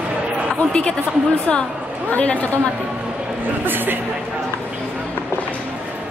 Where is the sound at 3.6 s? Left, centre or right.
Right.